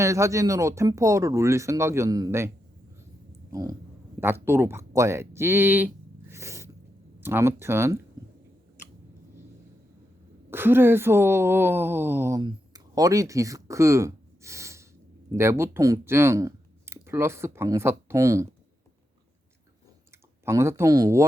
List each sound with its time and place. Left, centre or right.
0.0 s speech: centre
3.5 s speech: centre
10.5 s speech: centre
20.4 s speech: centre